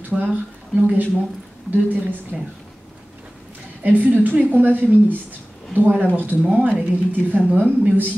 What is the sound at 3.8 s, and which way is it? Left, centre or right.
Speech, right.